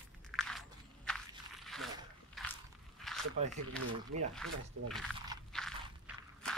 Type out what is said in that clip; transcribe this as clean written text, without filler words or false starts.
Esto parece como... Mira, mira esto de aquí.